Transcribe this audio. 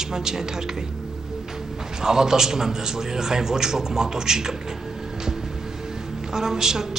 Ճնշման չենթարկվի։ Հավատացնում եմ ձեզ, որ երեխային ոչ ոք մատով չի կպնի։ Արամը շատ